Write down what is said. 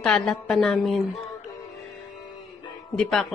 Kalat pa namin. Hindi pa ako.